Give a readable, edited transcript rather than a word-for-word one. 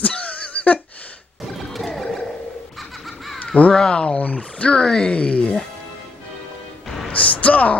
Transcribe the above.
Round 3! Start!